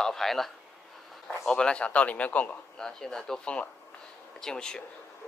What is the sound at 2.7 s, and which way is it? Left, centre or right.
Speech, centre.